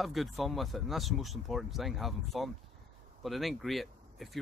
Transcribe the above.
Have good fun with it, and that's the most important thing, having fun. But it ain't great. If you